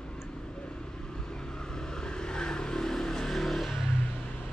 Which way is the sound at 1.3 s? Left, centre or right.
Centre.